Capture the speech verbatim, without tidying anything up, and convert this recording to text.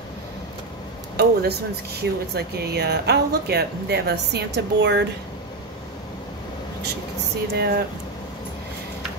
Oh, this one's cute. It's like a, uh, oh, look at, they have a Santa board. Actually, you can see that.